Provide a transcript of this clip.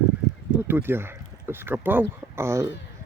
Ну, тут я скопав, а